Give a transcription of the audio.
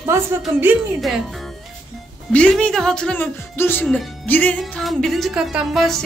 Bas bakın, bir miydi? Bir miydi hatırlamıyorum. Dur şimdi girelim, tam birinci kattan başlayalım.